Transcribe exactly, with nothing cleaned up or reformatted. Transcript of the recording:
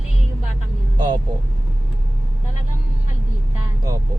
Yung batang yun. Opo. Talagang maldita. Opo.